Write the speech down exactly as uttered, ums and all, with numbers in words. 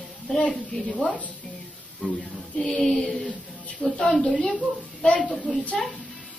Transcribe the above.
Τρέχει ο κυνηγός, τη σκοτώνει το λύκο, παίρνει το κοριτσάκι.